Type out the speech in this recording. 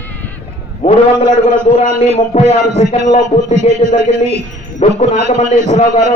300 అడుగుల దూరాన్ని 36 సెకండ్లో పూర్తి చేయడం జరిగింది. డొక్కు నాగమల్లేశ్వరరావు గారు,